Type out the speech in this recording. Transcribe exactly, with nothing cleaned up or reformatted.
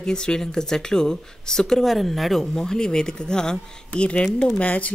శ్రీలంక జట్లు శుక్రవారం నాడు మొహాలీ వేదికగా ఈ రెండు మ్యాచ్.